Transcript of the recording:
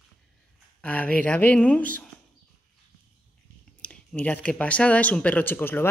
A ver a Venus. Mirad qué pasada, es un perro checoslovaco.